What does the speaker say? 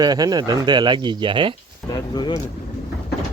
હે ને ધંધે લાગી ગયા હે. દાદરો જો ને.